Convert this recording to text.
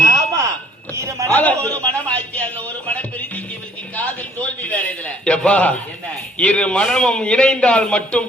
ஆமா, இரு மனம் ஒரு மனம் ஆக்கி அதுல ஒரு மனம் பிரித்து இவருக்கு காதல் தோல்வி வேற இதுல. எப்பா, என்ன? இரு மனமும் இணைந்தால் மட்டும்.